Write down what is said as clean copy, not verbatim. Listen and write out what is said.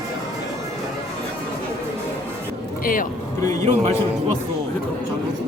에요. 그래, 이런 말씨를 누가 써?